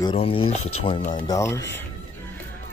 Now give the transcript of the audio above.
Good on these for $29.